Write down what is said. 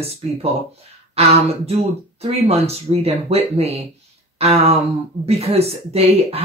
People do 3 months reading with me because they